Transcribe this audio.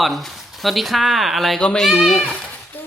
อน สวัสดีค่ะ อะไรก็ไม่รู้